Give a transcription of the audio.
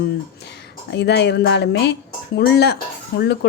இதாக இருந்தாலுமே உள்ளுக்குள்ள.